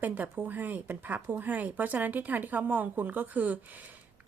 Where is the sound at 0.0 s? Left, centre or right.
Right.